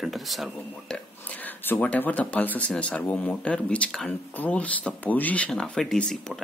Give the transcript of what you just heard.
Into the servomotor. So whatever the pulses in a servo motor which controls the position of a DC